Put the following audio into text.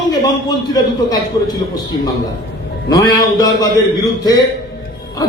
বামপন্থীরা দুটো কাজ করেছিল পশ্চিমবাংলায়, নয়া উদারবাদের বিরুদ্ধে।